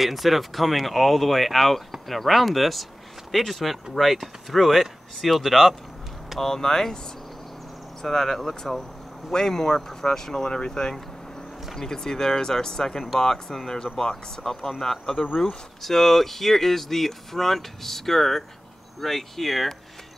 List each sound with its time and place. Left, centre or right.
0.0 s speech: centre
6.4 s speech: centre
8.0 s speech: centre